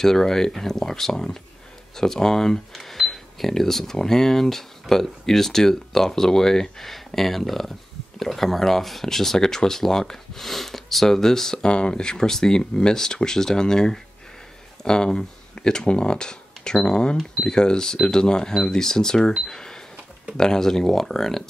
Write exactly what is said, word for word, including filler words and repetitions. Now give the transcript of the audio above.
To the right, and it locks on. So it's on. Can't do this with one hand, but you just do it the opposite way, and uh, it'll come right off. It's just like a twist lock. So this, um, if you press the mist, which is down there, um, it will not turn on because it does not have the sensor that has any water in it.